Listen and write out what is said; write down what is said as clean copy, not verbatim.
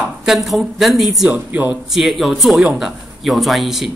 跟离子有作用的有专一性。